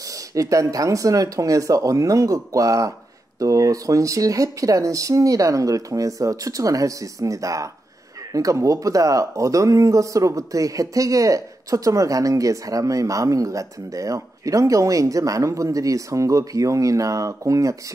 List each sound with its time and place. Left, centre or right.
0.3 s speech: right